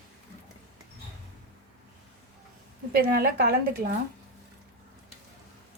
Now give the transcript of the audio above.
இப்போ இதை நல்லா கலந்துக்கலாம்.